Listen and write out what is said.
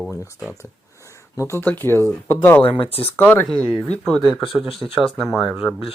У них стати. Ну то таке, подали ми ці скарги, відповідей по сьогоднішній час немає, вже більше.